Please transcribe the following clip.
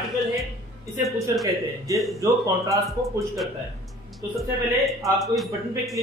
है, इसे पुशर कहते हैं, जो कॉन्ट्रास्ट को पुश करता है। तो सबसे पहले आपको इस बटन पे क्लिक।